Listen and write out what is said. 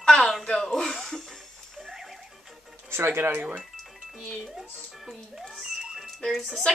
I'll go. Should I get out of your way? Yes, please. There's the second.